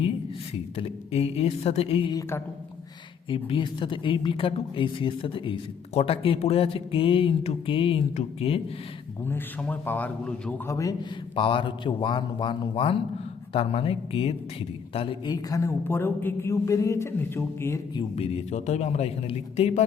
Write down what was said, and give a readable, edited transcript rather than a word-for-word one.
C। তাহলে এই এর সাথে এই এ কাটুক, এই বি এর সাথে এই বি কাটুক, এই সি এর সাথে এই সি। কটা কে পড়ে আছে? K into K into K। গুণের সময় পাওয়ারগুলো যোগ হবে। পাওয়ার হচ্ছে 1 1 1, তার মানে কে থ্রি। তাহলে এইখানে উপরেও কে কিউব বেরিয়েছে, নিচেও কে এর কিউব বেরিয়েছে। অতএব আমরা এখানে লিখতেই পারি।